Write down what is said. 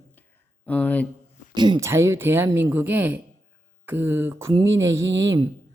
자유 대한민국의 그 국민의힘.